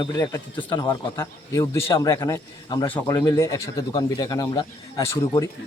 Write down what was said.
একটা তীর্থস্থান হওয়ার কথা। এই উদ্দেশ্যে আমরা এখানে সকলে মিলে একসাথে দোকান বিটা এখানে আমরা শুরু করি।